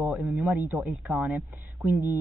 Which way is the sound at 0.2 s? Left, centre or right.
Centre.